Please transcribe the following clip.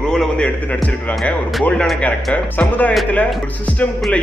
ரோலை வந்து எடுத்து நடிச்சிருக்காங்க. ஒரு போல்டான கேரக்டர். சமுதாயத்துல ஒரு சிஸ்டம்குள்ள.